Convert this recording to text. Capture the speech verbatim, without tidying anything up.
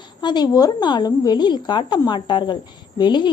அதை ஒரு நாளும் வெளியில் காட்ட மாட்டார்கள். வெளியில்.